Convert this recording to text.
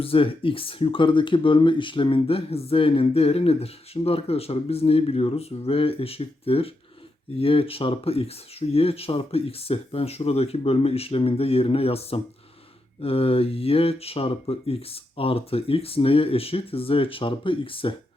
Z, X yukarıdaki bölme işleminde Z'nin değeri nedir? Şimdi arkadaşlar, biz neyi biliyoruz? V eşittir Y çarpı X. Şu Y çarpı X'i ben şuradaki bölme işleminde yerine yazsam. Y çarpı X artı X neye eşit? Z çarpı X'e.